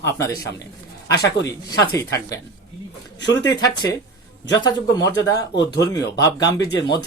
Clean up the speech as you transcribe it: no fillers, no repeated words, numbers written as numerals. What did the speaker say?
আপনাদের সামনে। আশা করি সাথেই থাকবেন। শুরুতেই থাকছে যথাযোগ্য মর্যাদা ও ধর্মীয় ভাব গাম্ভীর্যের মধ্যে।